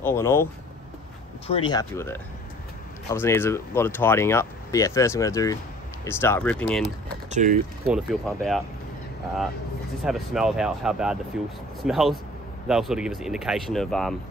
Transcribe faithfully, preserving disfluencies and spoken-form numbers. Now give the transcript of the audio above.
All in all, I'm pretty happy with it. Obviously needs a lot of tidying up. But yeah, first thing I'm gonna do is start ripping in to pulling the fuel pump out. Uh, just have a smell of how, how bad the fuel smells. That'll sort of give us an indication of um,